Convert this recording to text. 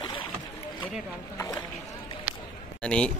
अनि।